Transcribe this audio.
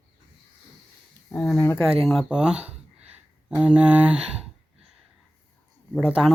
അങ്ങനെയാണ് കാര്യങ്ങളപ്പോൾ. പിന്നെ ഇവിടെ.